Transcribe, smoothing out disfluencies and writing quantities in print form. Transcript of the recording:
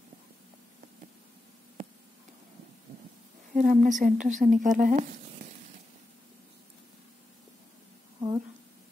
फिर हमने सेंटर से निकाला है और।